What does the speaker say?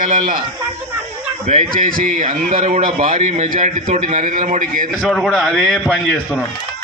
దయచేసి అందరూ కూడా భారీ మెజారిటీ తోటి నరేంద్ర మోడీ కేంద్ర కూడా అదే పని చేస్తున్నాడు.